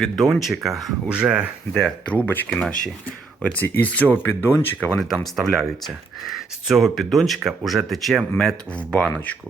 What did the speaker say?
Піддончика вже де трубочки наші, оці, із цього піддончика вони там вставляються. З цього піддончика вже тече мед в баночку.